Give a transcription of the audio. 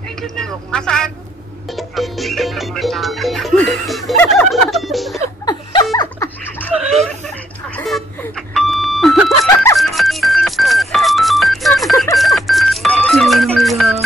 Nasaan?